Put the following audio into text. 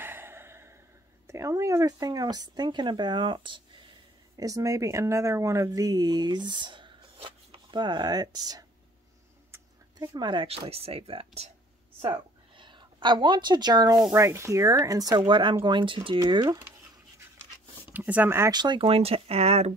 The only other thing I was thinking about is maybe another one of these, but I think I might actually save that. So I want to journal right here, and so what I'm going to do is I'm actually going to add